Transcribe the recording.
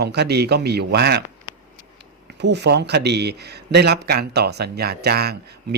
ของคดีก็มีอยู่ว่า ผู้ฟ้องคดีได้รับการต่อสัญญาจ้าง